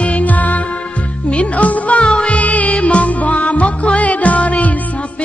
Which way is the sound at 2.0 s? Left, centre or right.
Left.